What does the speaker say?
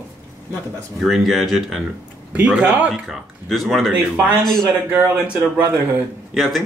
Not the best one. Green Gadget and Peacock? Brotherhood Peacock. This is one of their new They finally let a girl into the Brotherhood. Yeah, I think.